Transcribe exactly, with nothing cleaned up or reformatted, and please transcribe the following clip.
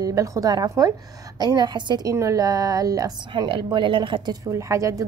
بالخضار عفوا. هنا حسيت انه الصحن البولة اللي أنا خدت فيه الحاجات دي.